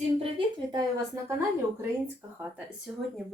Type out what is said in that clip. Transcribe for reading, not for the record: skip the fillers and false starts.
Всім привіт! Вітаю вас на каналі Українська хата. Сьогодні